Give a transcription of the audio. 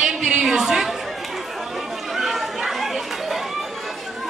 Biri yüzük.